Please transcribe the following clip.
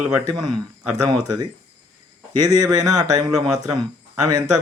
బట్టి మనం అర్థమవుతుంది. ఏది ఏమైనా ఆ టైంలో మాత్రం ఆమె ఎంత.